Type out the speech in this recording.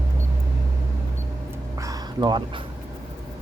ร้อน